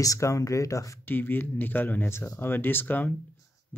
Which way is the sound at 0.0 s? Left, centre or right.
Left.